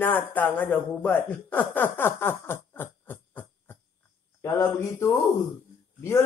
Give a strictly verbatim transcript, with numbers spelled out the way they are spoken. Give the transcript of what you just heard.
Binatang aja aku ubat. Kalau begitu, biarlah.